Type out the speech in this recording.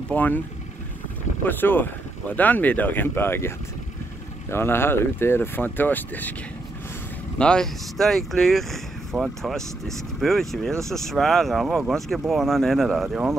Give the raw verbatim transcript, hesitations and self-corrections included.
Pannen. Og så var den middagen berget. Ja, nei, her ute er det fantastisk. Nei, steikt lyr. Fantastisk. Behøver ikke være så svære. Han var ganske bra den ene der. De andre.